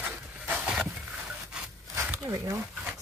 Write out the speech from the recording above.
There we go.